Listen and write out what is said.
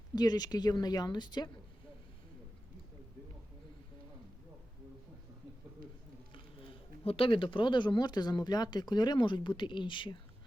Діжечки є в наявності. Готові до продажу, можете замовляти, кольори можуть бути інші.